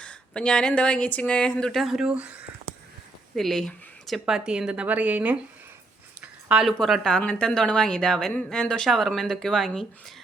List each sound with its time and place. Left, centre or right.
0.0 s speech: left
1.7 s speech: centre
2.0 s speech: right
3.3 s speech: centre
4.3 s speech: centre
4.7 s speech: right
6.2 s a sound: right
7.2 s speech: left; by 9.8 s centre